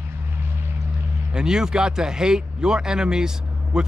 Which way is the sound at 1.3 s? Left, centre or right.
Centre.